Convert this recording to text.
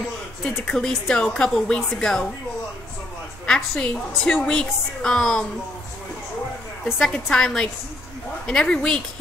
Did to Kalisto a couple weeks ago. Actually, 2 weeks, the second time, like, and every week